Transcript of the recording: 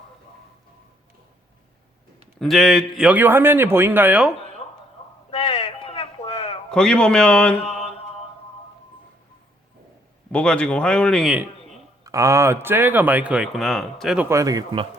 이제 여기 화면이 보인가요? 네, 화면 보여요. 거기 보면 뭐가 지금 하이홀링이, 아, 쟤가 마이크가 있구나. 쟤도 꺼야 되겠구나.